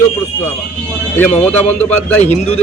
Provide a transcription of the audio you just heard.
প্রশ্ন আমার, এই যে মমতা বন্দ্যোপাধ্যায় হিন্দুদের।